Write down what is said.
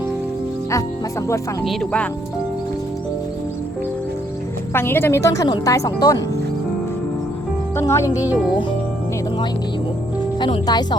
อ่ะ มาสำรวจฝั่งนี้ดูบ้าง ฝั่งนี้ก็จะมีต้นขนุนตายสองต้น ต้นเงาะยังดีอยู่ นี่ต้นเงาะยังดีอยู่ ขนุนตายส